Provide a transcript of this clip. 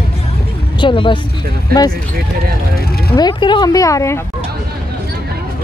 चलो बस बस वेट करो, हम भी आ रहे हैं।